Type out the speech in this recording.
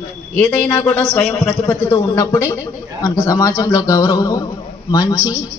ఏదైనా కూడా స్వయం ప్రతిపత్తితో ఉన్నప్పుడే మనకు సమాజంలో గౌరవము, మంచి.